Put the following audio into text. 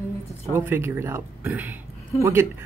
We'll figure it out. We'll get.